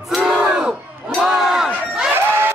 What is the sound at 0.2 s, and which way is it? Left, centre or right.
Crowd, centre.